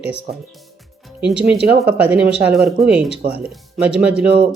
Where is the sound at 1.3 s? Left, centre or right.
Centre.